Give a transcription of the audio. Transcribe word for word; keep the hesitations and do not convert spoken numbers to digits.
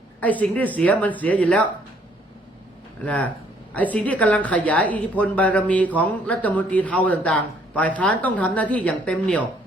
ไอ้สิ่งที่เสียมันเสียอยู่แล้ว นะไอ้สิ่งที่กำลังขยายอิทธิพลบารมีของรัฐมนตรีเทาต่างๆ ฝ่ายค้านต้องทำหน้าที่อย่างเต็มเหนี่ยว